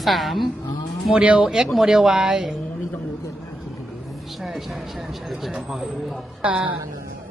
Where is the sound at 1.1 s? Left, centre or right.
Right.